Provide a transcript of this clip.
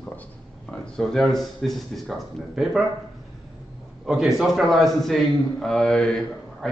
Cost. Right? So this is discussed in that paper. Okay, software licensing. I